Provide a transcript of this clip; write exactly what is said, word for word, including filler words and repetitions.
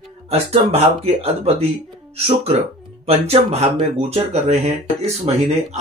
अष्टम भाव के अधिपति शुक्र पंचम भाव में गोचर कर रहे हैं। इस महीने।